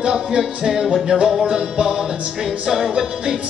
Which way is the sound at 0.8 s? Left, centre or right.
Centre.